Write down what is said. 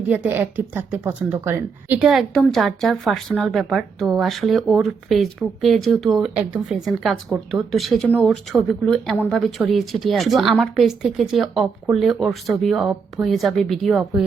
মিডিয়াতে অ্যাক্টিভ থাকতে পছন্দ করেন। এটা একদম যার যার পার্সোনাল ব্যাপার। তো আসলে ওর ফেসবুকে যেহেতু ও একদম প্রেজেন্ট কাজ করতো, তো সেজন্য ওর ছবিগুলো এমনভাবে ছড়িয়ে ছিটিয়ে আছে। শুধু আমার পেজ থেকে যে অফ করলে ওর ছবি অফ হয়ে যাবে, ভিডিও অফ হয়ে